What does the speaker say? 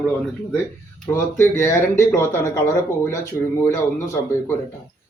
നമ്മൾ വന്നിട്ടുള്ളത്. Cloth guarantee ക്ലോത്താണ്. Colour പോവില്ല, ചുരുങ്ങൂല, ഒന്നും സംഭവിക്കൂല കേട്ടോ.